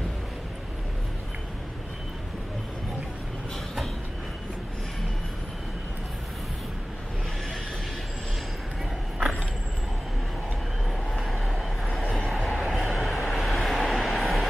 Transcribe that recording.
(no speech)